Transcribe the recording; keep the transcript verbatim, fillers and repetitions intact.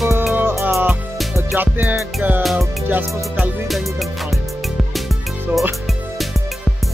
जाते हैं जैस्पर से Calgary, then you can find. So.